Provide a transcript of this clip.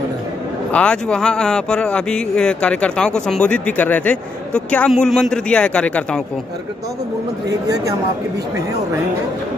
आज वहाँ पर अभी कार्यकर्ताओं को संबोधित भी कर रहे थे, तो क्या मूल मंत्र दिया है कार्यकर्ताओं को? कार्यकर्ताओं को मूल मंत्र यही दिया कि हम आपके बीच में हैं और रहेंगे।